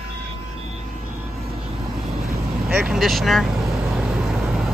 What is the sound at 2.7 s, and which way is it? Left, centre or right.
Vehicle, centre.